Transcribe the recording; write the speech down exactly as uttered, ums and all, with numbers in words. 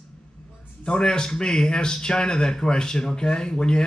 Don't ask me, ask China that question, okay? When you